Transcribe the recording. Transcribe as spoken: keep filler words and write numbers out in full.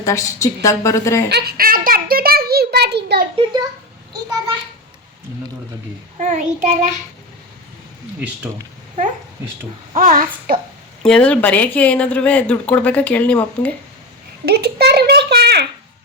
ಅಷ್ಟು ಚಿಕ್ಕದಾಗಿ ಬರೆದ್ರೆ. ಆ, ದೊಡ್ಡದಾಗಿ ಬರಿ, ದೊಡ್ಡದು ಈ ಥರ. ಇನ್ನೂ ದೊಡ್ಡದಾಗಿ. ಹಾಂ, ಈ ಥರ. ಇಷ್ಟು? ಹಾಂ. ಇಷ್ಟು? ಓ, ಅಷ್ಟು. ಏನಾದ್ರು ಬರೆಯೋಕೆ ಏನಾದ್ರೂ ದುಡ್ಡು ಕೊಡ್ಬೇಕಾ ಕೇಳಿ ನಿಮ್ಮ ಅಪ್ಪಂಗೆ. ದುಡ್ಡು ಕೊಡ್ಬೇಕಾ?